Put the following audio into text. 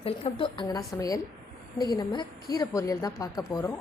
Welcome to அங்கனா சமையல். இன்றைக்கி நம்ம கீரை பொரியல் தான் பார்க்க போகிறோம்.